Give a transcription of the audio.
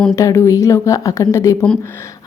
ఉంటాడు. ఈలోగా అఖండ దీపం.